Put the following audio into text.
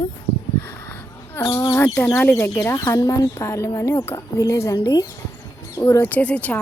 తెనాలి దగ్గర హనుమాన్ పాలెం అని ఒక విలేజ్ అండి. ఊరు వచ్చేసి.